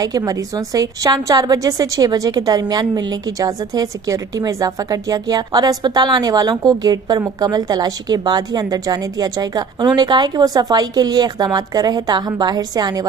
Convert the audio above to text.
कि मरीजों से शाम 4 बजे से 6 बजे के दरमियान मिलने की इजाजत है। सिक्योरिटी में इजाफा कर दिया गया और अस्पताल आने वालों को गेट पर मुकम्मल तलाशी के बाद ही अंदर जाने दिया जाएगा। उन्होंने कहा कि वो सफाई के लिए इकदाम कर रहे हैं, ताहम बाहर से आने।